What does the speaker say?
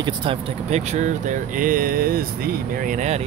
It's time to take a picture. There is the Marion Addy.